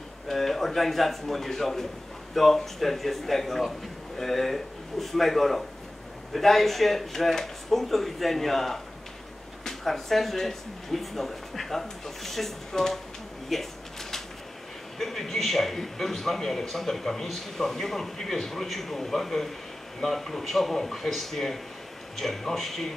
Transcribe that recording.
Organizacji młodzieżowych do 1948 roku. Wydaje się, że z punktu widzenia harcerzy nic nowego. Tak? To wszystko jest. Gdyby dzisiaj był z nami Aleksander Kamiński, to niewątpliwie zwróciłby uwagę na kluczową kwestię dzielności.